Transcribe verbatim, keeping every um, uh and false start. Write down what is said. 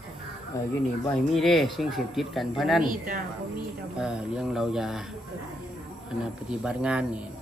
เอออยู่นี่บ่ให้มีเด้สิ่งเสพติดกันพนัน มีจ้าบ่มีจ้า เออเรื่องเรายาขณะปฏิบัติงานนี่